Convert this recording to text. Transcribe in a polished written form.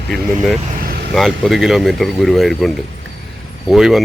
നിന്ന് 40 കിലോമീറ്റർ ഗുരുവായൂർക്കുണ്ട്. പോയി വന്ന.